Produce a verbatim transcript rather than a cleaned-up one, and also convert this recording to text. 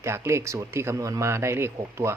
จากเลขสูตรที่คำนวณมาได้เลข หก ตัว